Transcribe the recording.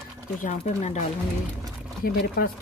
तो यहाँ पे मैं डालूँगी, ये मेरे पास।